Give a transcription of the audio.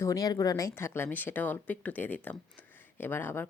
ধনিয়ার গুঁড়া নাই, থাকলে আমি সেটাও অল্প একটু দিয়ে দিতাম। এবার আবার।